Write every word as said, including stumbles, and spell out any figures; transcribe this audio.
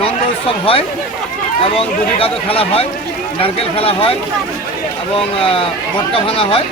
নন্দ উৎসব হয় এবং দুধিকাত খেলা হয়, নারকেল খেলা হয় এবং আহ, মটকা ভাঙা হয়।